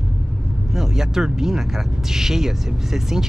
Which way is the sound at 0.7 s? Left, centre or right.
Centre.